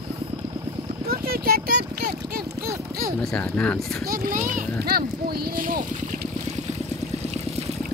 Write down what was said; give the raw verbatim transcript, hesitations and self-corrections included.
มาสาดน้ำ น้ำปุ๋ยเลยลูก